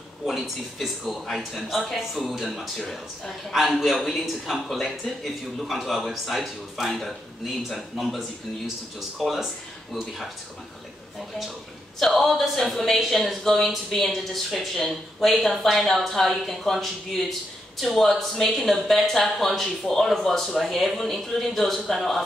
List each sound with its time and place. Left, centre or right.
0.3 s a woman's voice: centre
9.2 s a woman's voice: centre
12.0 s a woman's voice: centre